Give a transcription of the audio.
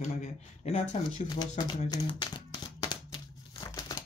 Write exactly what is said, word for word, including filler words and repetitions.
Like that. They're not telling the truth about something like that.